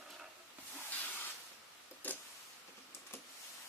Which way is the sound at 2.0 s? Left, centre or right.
Left.